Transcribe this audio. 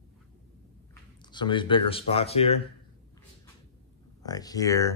Some of these bigger spots here, like here.